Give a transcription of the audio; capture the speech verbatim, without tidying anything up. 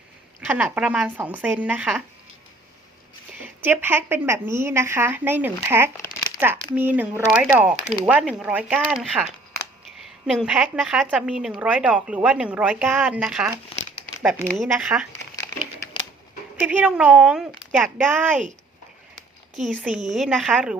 ขนาดประมาณ สอง เซนนะคะ เจี๊ยบแพ็คเป็นแบบนี้นะคะ ใน หนึ่ง แพ็คจะมี หนึ่งร้อย ดอกหรือว่า หนึ่งร้อย ก้านค่ะ หนึ่ง แพ็คนะคะจะมี หนึ่งร้อย ดอกหรือว่า หนึ่งร้อย ก้านนะคะ แบบนี้นะคะ พี่ๆน้องๆอยากได้ กี่สีนะคะหรือ